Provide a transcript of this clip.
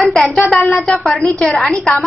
पण त्यांच्या दालनाच्या फर्निचर आणि कामा.